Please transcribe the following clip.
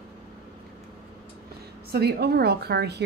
So the overall card here.